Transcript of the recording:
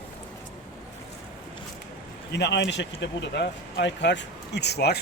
Yine aynı şekilde burada da iCar 3 var.